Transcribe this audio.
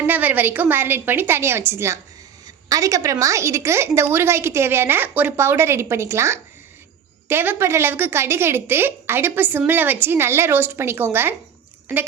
1 hour வரைக்கும் marinate பண்ணி தனியாக வச்சிடலாம். அதுக்கப்புறமா இதுக்கு இந்த ஊறுகாய்க்கு தேவையான ஒரு பவுடர் ரெடி பண்ணிக்கலாம். தேவைப்படுற அளவுக்கு கடுகு எடுத்து அடுப்பு சிம்மில் வச்சு நல்லா ரோஸ்ட் பண்ணிக்கோங்க. அந்த